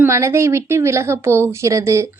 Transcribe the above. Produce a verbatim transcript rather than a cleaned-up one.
மனதை விட்டு விலகப் போகிறது.